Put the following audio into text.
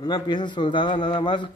Una pieza soldada nada más.